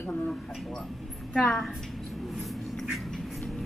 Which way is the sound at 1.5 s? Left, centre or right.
Centre.